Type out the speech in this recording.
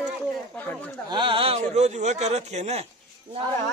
हाँ, वो रोज वह करत है ना।